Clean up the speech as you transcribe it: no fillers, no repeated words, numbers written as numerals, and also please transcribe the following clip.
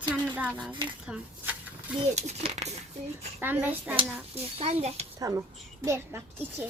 Tane daha lazım. Tamam. 1, 2, 3. Ben 5 tane yapmışım. Ben de. Tamam. 1, bak 2.